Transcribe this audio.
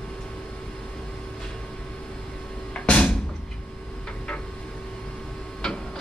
(no speech)